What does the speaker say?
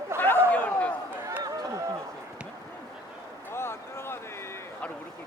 3개월 때였을 거예요. 첫 오픈이었어요, 그러면? 바로 무릎.